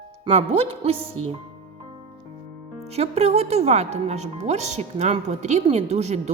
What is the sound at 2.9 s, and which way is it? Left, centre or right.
Speech, right.